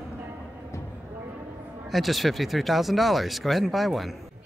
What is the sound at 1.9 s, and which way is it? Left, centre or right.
Speech, centre.